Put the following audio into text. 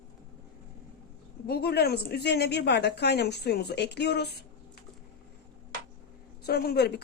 Bulgurlarımızın üzerine bir bardak kaynamış suyumuzu ekliyoruz. Sonra bunu böyle bir